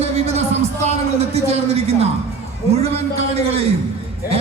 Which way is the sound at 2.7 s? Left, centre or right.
Right.